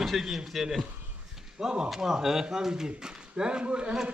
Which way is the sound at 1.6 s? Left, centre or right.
Centre.